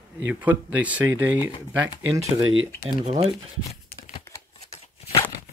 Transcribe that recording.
You put the CD back into the envelope.